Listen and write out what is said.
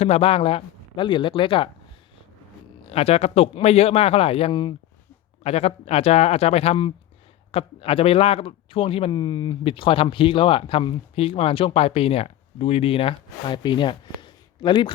ขึ้นมาบ้างแล้ว แล้วเหรียญเล็กๆอ่ะ อาจจะกระตุกไม่เยอะมากเท่าไหร่ยัง อาจจะไปทำ อาจจะไปลากช่วงที่มันบิตคอยทำ peak แล้วอ่ะทำ peak ประมาณช่วงปลายปีเนี่ย ดูดีๆนะปลายปีเนี่ย แล้วรีบ